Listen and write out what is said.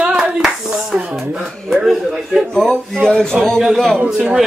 Nice. Wow. Where is it? I can't see Oh, you gotta hold it up.